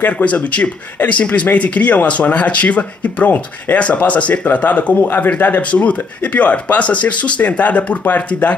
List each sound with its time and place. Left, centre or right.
0.2 s speech: left
5.0 s speech: left
5.7 s speech: left